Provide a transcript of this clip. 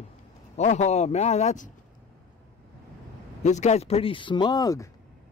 Oh man, this guy's pretty smug.